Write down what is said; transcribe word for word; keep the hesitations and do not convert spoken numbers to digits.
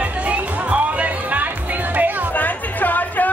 All at Maxi Fish, Atlanta, Georgia.